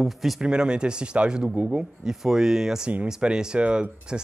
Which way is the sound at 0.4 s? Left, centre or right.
Centre.